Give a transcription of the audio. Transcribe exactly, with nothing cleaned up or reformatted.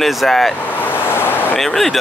Is that, I mean, it really does.